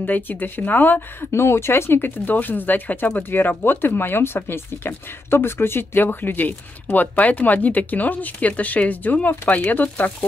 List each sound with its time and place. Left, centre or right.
0.0 s speech: left
1.3 s speech: left
6.0 s speech: left